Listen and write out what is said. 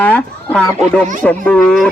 ความอุดมสมบูรณ์